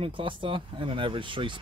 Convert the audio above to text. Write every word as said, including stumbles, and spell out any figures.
Cluster and an average three.